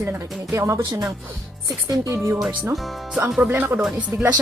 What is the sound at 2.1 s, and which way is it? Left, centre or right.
Speech, right.